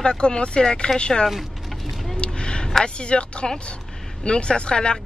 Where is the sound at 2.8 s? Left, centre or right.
Left.